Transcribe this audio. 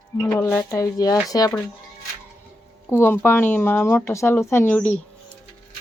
હાલો, light આવી ગઈ. આ છે આપણે કુવામાં પાણીમાં મોટર ચાલુ થાય ને ઉડી.